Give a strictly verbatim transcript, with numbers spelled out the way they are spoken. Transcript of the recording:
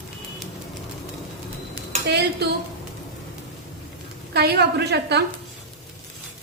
तेल, तूप काही वापरू शकता.